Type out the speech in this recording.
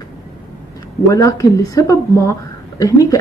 ولكن لسبب ما هني.